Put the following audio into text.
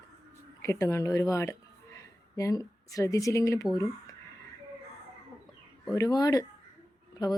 കിട്ടുന്നുണ്ട് ഒരുപാട്. ഞാൻ ശ്രദ്ധിച്ചില്ലെങ്കിലും പോലും ഒരുപാട് ഫ്ലവേഴ്സ്.